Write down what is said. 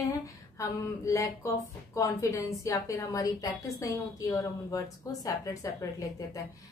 हम lack of confidence या फिर हमारी प्रैक्टिस नहीं होती है और हम उन वर्ड्स को सेपरेट सेपरेट लिख देते हैं।